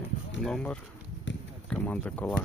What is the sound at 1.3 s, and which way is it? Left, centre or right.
Run, left.